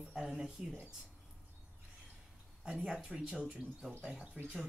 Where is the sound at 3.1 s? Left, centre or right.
Centre.